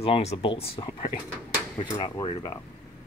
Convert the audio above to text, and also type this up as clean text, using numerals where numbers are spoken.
As long as the bolts don't break, which we're not worried about.